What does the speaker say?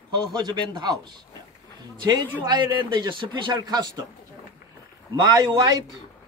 Her husband house. Jeju Island is a special custom. My wife.